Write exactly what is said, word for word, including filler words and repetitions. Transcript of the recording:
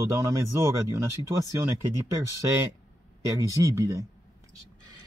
Da una mezz'ora di una situazione che di per sé è risibile.